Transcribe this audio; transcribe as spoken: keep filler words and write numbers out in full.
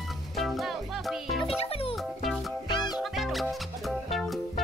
Wow, Papi.